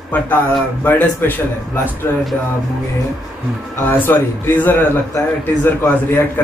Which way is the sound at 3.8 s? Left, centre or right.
Left.